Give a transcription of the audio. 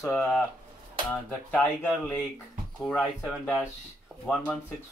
The Tiger Lake Core i7-1164.